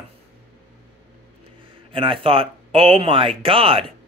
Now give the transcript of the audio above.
And I thought, oh my God.